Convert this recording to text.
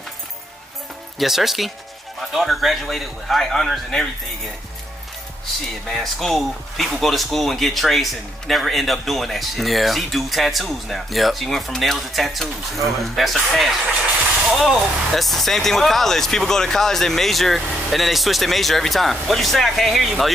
Yes, sirski. My daughter graduated with high honors and everything. And shit, man, school, people go to school and get traced and never end up doing that shit. Yeah. She do tattoos now. Yep. She went from nails to tattoos. That's her passion. Oh! That's the same thing with college. People go to college, they major, and then they switch their major every time. What'd you say? I can't hear you. No,